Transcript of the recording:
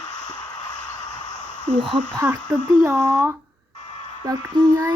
Oha, partladı ya. Bak dünya.